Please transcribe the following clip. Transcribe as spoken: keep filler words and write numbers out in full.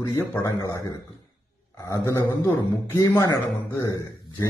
உரிய படங்களாக இருக்கும். அதுல வந்து ஒரு முக்கியமான இடம் வந்து ஜெய்.